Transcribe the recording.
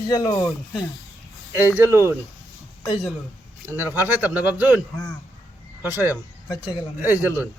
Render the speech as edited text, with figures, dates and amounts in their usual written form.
যে লোন, হ্যাঁ। এই যে লোন। এই যে লোন। আপনারা ফাঁসাইতাম না ভাবছুন? হ্যাঁ। ফাঁসাইম। বাচ্চা গেলাম। এই যে লোন।